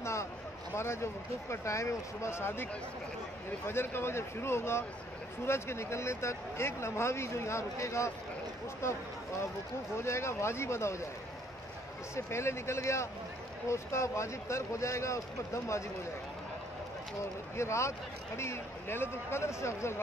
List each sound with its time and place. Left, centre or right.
0.0 s a sound: left
0.7 s speech: left
9.9 s speech: left
12.3 s speech: left
17.2 s speech: left